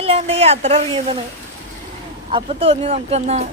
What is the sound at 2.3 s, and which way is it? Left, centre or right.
A woman's voice, right.